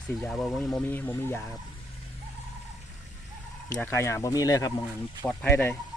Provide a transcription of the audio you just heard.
ฉีดยาบ่มียาครับ ยาฆ่าหญ้าบ่มีเลยครับหม่องนั้นปลอดภัยได้